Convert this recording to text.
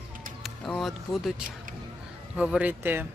От, будуть говорити.